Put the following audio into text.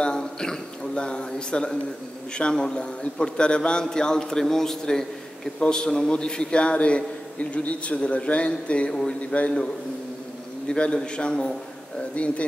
Il portare avanti altre mostre che possono modificare il giudizio della gente o il livello, diciamo, di